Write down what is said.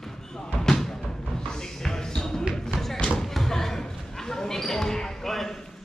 Sure. Go ahead.